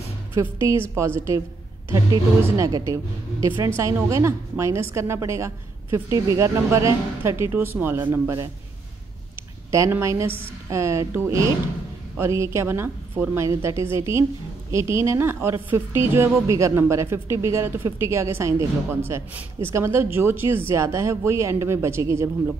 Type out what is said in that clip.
50 is positive, 32 is negative, different sign हो गए ना, माइनस करना पड़ेगा। 50 बिगर नंबर है, 32 स्मॉलर नंबर है। 10 माइनस 2 8, और ये क्या बना 4 minus that is 18, 18 है ना। और 50 जो है वो बिगर नंबर है, 50 बिगर है तो 50 के आगे साइन देख लो कौन सा है। इसका मतलब जो चीज़ ज़्यादा है वही एंड में बचेगी जब हम लोग।